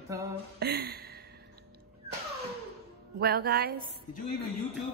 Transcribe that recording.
Well, guys. Did you even YouTube?